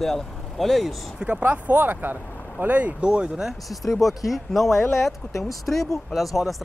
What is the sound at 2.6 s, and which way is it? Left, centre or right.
Speech, right.